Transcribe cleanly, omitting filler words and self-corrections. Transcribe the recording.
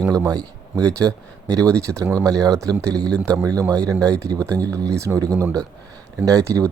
ങ്ങളുമായി മികച്ച നിരവധി ചിത്രങ്ങൾ മലയാളത്തിലും തെലുങ്കിലും തമിഴിലുമായി 2025-ൽ റിലീസിന് ഒരുങ്ങുന്നുണ്ട്. 2020.